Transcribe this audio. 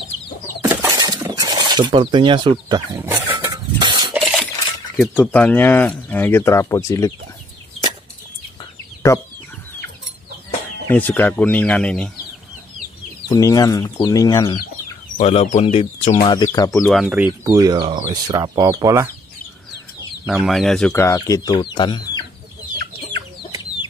Sepertinya sudah ini. Kitutannya, kita trapo cilik. Dop. Ini juga kuningan ini. Kuningan, kuningan. Walaupun cuma 30-an ribu ya wis rapopo lah. Namanya juga kitutan.